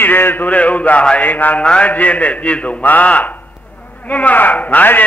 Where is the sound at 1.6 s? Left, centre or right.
Centre.